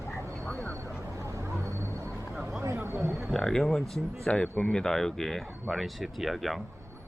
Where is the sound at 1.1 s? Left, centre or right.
Right.